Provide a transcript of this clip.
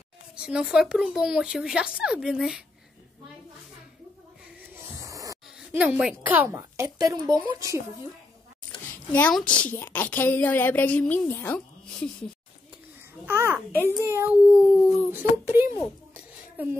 Se não for por um bom motivo, já sabe, né? Não, mãe, calma. É por um bom motivo, viu? Não, tia, é que ele não lembra de mim, não. Ah, ele é o seu primo.